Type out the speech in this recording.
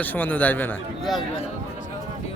সমান দুধ আসবে না। আসবে না।